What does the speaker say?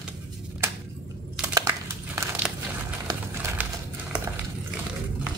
(no speech)